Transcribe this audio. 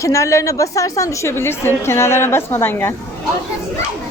Kenarlarına basarsan düşebilirsin. Kenarlarına basmadan gel.